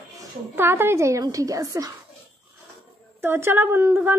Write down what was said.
তাড়াতাড়ি যাইরাম, ঠিক আছে। তো চলো বন্ধুগণ।